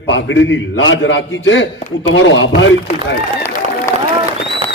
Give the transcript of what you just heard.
પાઘડીની લાજ રાખી છે. હું તમારો આભારી છું સાહેબ.